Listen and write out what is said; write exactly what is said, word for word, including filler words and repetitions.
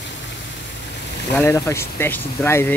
A galera faz test drive aí.